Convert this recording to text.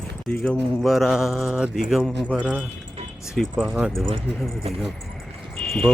Digambara Digambara Shripad Vallabh.